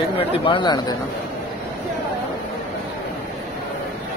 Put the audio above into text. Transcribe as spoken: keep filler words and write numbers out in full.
एक मिनट की बन लैन देना।